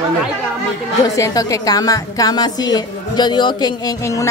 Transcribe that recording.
Yo siento que cama sí. Yo digo que en una